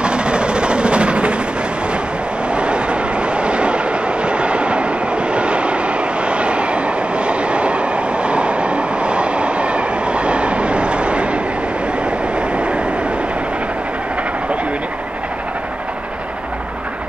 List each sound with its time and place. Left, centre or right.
0.0 s train: right
2.5 s train: right
12.4 s vehicle: right